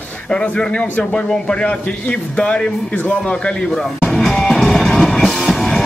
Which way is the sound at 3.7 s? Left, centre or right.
Centre.